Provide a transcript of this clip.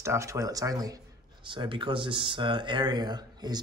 Staff toilets only. So because this area is